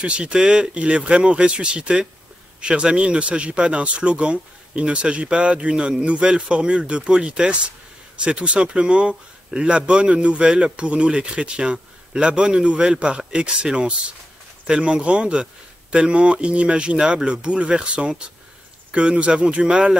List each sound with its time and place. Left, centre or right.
0.0 s speech: right